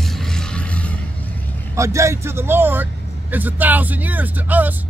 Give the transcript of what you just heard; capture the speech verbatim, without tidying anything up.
A day to the Lord is a thousand years to us.